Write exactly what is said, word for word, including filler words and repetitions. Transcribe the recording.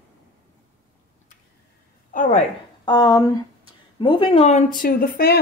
All right. Um, moving on to the family.